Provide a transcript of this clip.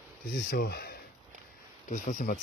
Das ist so das, was immer.